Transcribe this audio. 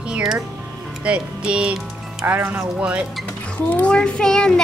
Here that did I don't know what. Cooler fan.